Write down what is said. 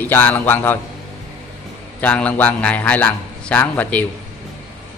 Cho ăn lăng quăng thôi, cho ăn lăng quăng ngày 2 lần, sáng và chiều.